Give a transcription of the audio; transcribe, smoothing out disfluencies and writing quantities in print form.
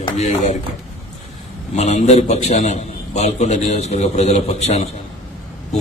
MVI గారికి మనందరి పక్షాన, బాల్కొండ నియోజకవర్గ ప్రజల పక్షాన.